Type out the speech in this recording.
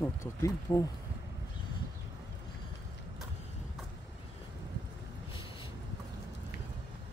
Otro tipo.